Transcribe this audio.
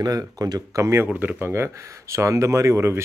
கொஞ்சம் கம்மியாக கொடுத்துருப்பாங்க. ஸோ அந்த மாதிரி ஒரு